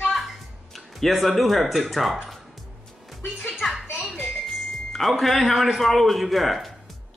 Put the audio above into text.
Yes, I do have TikTok. We TikTok famous. Okay, how many followers you got?